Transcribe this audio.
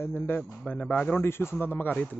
ഇതിന്റെ പിന്നെ background issues എന്താണെന്ന് നമുക്കറിയത്തില്ല.